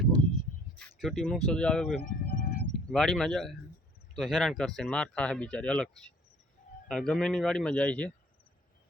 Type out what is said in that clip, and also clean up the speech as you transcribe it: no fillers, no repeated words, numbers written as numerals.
છૂટી મૂકશો તો આવે વાડીમાં જાય તો હેરાન કરશે, માર ખાશે બિચારી, અલગ છે. આ ગમે એની વાડીમાં જાય છે.